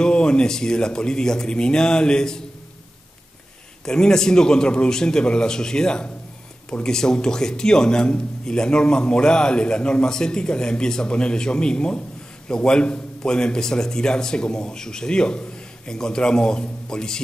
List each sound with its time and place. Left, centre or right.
0.0 s a man's voice: centre
3.8 s a man's voice: centre